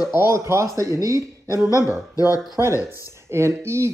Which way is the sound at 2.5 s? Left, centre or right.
Right.